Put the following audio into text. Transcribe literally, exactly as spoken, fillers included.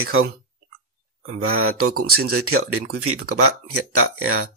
Không. Và tôi cũng xin giới thiệu đến quý vị và các bạn hiện tại.